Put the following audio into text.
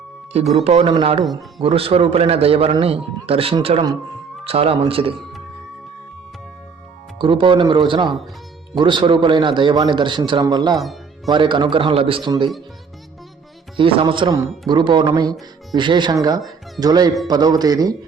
ఈ గురు పౌర్ణమి నాడు గురుస్వరూపులైన దైవాన్ని దర్శించడం చాలా మంచిది. గురు పౌర్ణమి రోజున గురుస్వరూపులైన దైవాన్ని దర్శించడం వల్ల వారి యొక్క అనుగ్రహం లభిస్తుంది. ఈ సంవత్సరం గురు పౌర్ణమి విశేషంగా జూలై 10వ తేదీ.